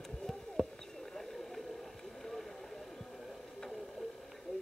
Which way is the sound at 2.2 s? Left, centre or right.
Centre.